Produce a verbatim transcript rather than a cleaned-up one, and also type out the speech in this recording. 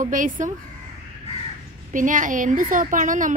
ബേസും പിന്നെ എന്ത് സോപ്പാണോ നമ്മൾ.